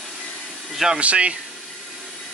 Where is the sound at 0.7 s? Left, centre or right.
Centre.